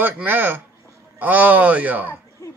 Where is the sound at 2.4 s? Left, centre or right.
Left.